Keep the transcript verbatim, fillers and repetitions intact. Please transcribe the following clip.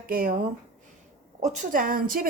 할게요. 고추장 집에.